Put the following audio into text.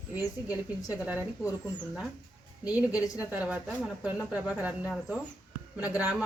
వేసి గెలిపించగలరని కోరుకుంటున్నా. నేను గెలిచిన తర్వాత మన పొన్నం ప్రభాకర్ అన్నతో మన గ్రామ.